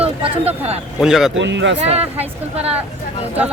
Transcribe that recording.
প্রচন্ড খারাপ। কোন জায়গাতে? কোন রাস্তা? হাই স্কুল পাড়া।